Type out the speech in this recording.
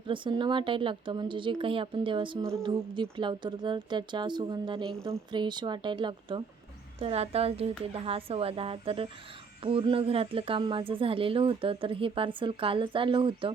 प्रसन्न वाटायला लागतं. म्हणजे जे काही आपण देवासमोर धूप दीप लावतो तर त्याच्या सुगंधाने एकदम फ्रेश वाटायला लागतं. तर आता वाजले होते 10, 10:15. तर पूर्ण घरातलं काम माझं झालेलं होतं. तर हे पार्सल कालच आलं होतं.